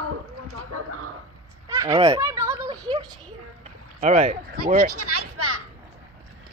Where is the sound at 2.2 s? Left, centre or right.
Centre.